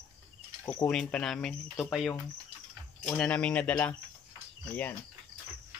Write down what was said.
Kukunin pa namin. Ito pa yung una naming nadala. Ayan.